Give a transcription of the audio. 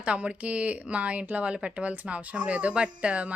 తమ్ముడికి మా ఇంట్లో వాళ్ళు పెట్టవలసిన అవసరం లేదు. బట్.